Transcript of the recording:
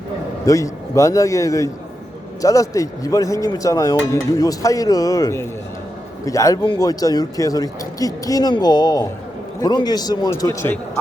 여기 만약에 그 잘랐을 때 이발이 생기면 있잖아요. 요 사이를 그 얇은 거 있잖아요. 이렇게 해서 이렇게 끼는 거 그런 게 있으면 좋지.